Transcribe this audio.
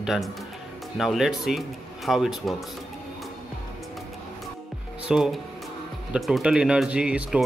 Done. Now let's see how it works. So the total energy is stored.